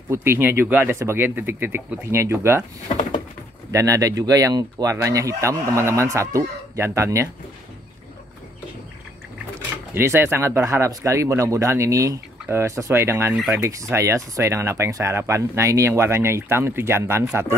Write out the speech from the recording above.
Putihnya juga ada sebagian titik-titik putihnya juga. Dan ada juga yang warnanya hitam teman-teman, satu jantannya. Jadi saya sangat berharap sekali mudah-mudahan ini sesuai dengan prediksi saya, sesuai dengan apa yang saya harapkan. Nah, ini yang warnanya hitam itu jantan satu.